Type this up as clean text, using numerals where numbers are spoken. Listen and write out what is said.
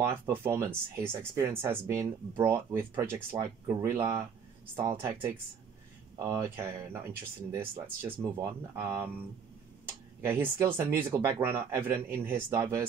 Live performance. His experience has been brought with projects like Guerrilla Style Tactics. Okay, not interested in this. Let's just move on. Okay, his skills and musical background are evident in his diverse